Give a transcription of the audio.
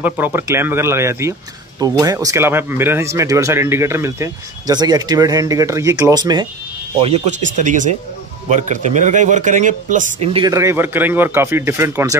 पर proper clam वगैरह लगाई जाती है तो वो है। उसके अलावा यहाँ मिरर है जिसमें dual side indicator मिलते हैं, जैसा कि एक्टिवेट है इंडिकेटर, ये ग्लॉस में है और ये कुछ इस तरीके से वर्क करते हैं। मिरर का ही वर्क करेंगे प्लस इंडिकेटर का ही वर्क करेंगे और काफ़ी डिफरेंट कॉन्सेप्ट।